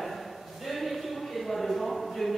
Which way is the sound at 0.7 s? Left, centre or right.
Centre.